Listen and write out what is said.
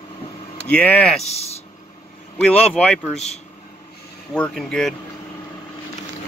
Yes! We love wipers. Working good.